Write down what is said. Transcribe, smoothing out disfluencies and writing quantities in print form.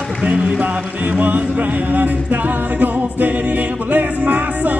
The Bentley Bob, and it was grand. I started going steady and bless my soul.